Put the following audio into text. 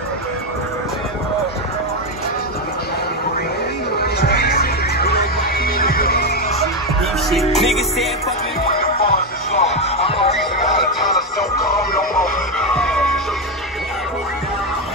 Niggas said fuck me.